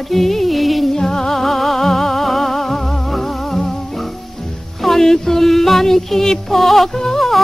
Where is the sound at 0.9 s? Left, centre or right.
Centre.